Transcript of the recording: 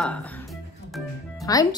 I'm